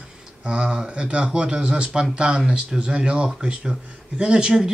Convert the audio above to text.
Это охота за спонтанностью, за легкостью. И когда человек